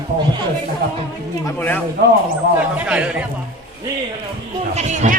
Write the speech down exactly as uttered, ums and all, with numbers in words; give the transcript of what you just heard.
พอเกิดนะครับเป็นที่ ไปหมดแล้ว นอกว่า ต้องใจเลยเนี่ย ครับ